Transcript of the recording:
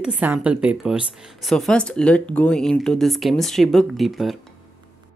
Sample papers. So first let's go into this chemistry book deeper.